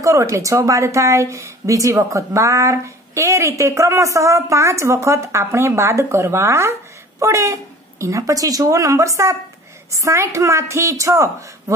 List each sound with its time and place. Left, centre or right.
0.0 s speech: right